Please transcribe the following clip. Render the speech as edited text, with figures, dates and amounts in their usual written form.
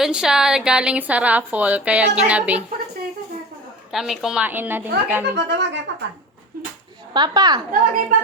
Doon siya galing sa raffle, kaya ginabi. Kami kumain na din kami. Papa, tawagay, Papa. Papa! Tawagay, Papa.